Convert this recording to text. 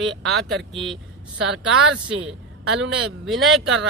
आकर के सरकार से अनुनय विनय कर रहा।